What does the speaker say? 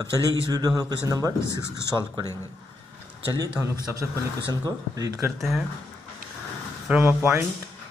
अब चलिए इस वीडियो में क्वेश्चन नंबर 6 को सॉल्व करेंगे। चलिए तो हम लोग सबसे पहले क्वेश्चन को रीड करते हैं। From a point